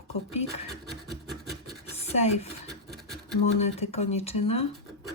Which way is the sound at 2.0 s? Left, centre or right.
Centre.